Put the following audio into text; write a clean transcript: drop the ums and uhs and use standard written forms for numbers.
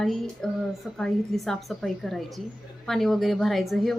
सकाळी इथली साफसफाई करायची, पाणी वगैरे भरायचं हे.